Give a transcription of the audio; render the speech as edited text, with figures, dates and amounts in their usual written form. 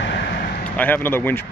I have another winch.